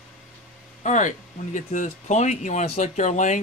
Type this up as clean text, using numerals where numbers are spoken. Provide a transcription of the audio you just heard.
Alright, when you get to this point, you want to select your language.